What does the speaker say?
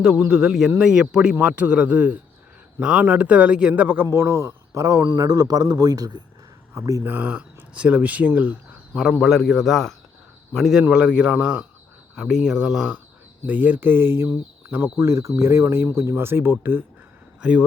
இந்த உந்துதல் என்னை எப்படி மாற்றுகிறது, நான் அடுத்த வேலைக்கு எந்த பக்கம் போகணும், பறவை ஒன்று நடுவில் பறந்து போயிட்டுருக்கு அப்படின்னா சில விஷயங்கள், மரம் வளர்கிறதா, மனிதன் வளர்கிறானா அப்படிங்கிறதெல்லாம் இந்த இயற்கையையும் நமக்குள் இருக்கும் இறைவனையும் கொஞ்சம் அசை போட்டு அறிவு.